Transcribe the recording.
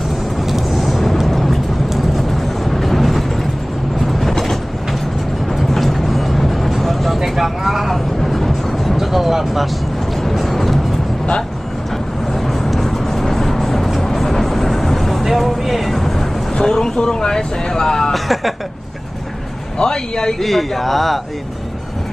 Kocote gangal. Cekelan, Mas. Hah? Putih apa piye? Surung-surung ae sih lah. Oh iya iki. Iya, ini.